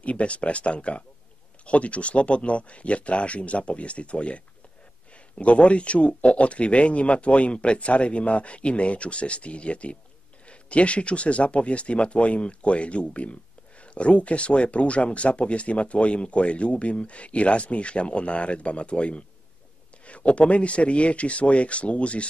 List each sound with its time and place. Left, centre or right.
0.0 s speech: left